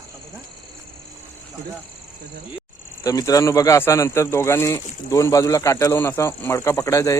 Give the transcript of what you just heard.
तर मित्रांनो बघा, असा नंतर दोघांनी दोन बाजूला काट्या लावून असा मडका पकडायचा आहे.